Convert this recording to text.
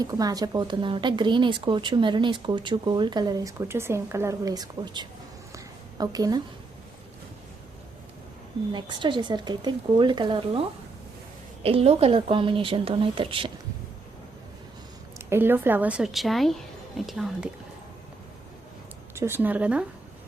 మీకు match up అవుతుంది అనమాట. గ్రీన్ వేసుకోవచ్చు, మెరూన్ వేసుకోవచ్చు, గోల్డ్ కలర్ వేసుకోవచ్చు, సేమ్ కలర్ కూడా వేసుకోవచ్చు. ఓకేనా? నెక్స్ట్ వచ్చేసరికి అయితే గోల్డ్ కలర్లో ఎల్లో కలర్ కాంబినేషన్తో అయితే వచ్చింది. ఎల్లో ఫ్లవర్స్ వచ్చాయి. ఇట్లా ఉంది, చూస్తున్నారు కదా.